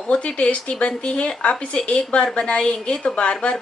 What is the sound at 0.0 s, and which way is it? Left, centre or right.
A woman's voice, left.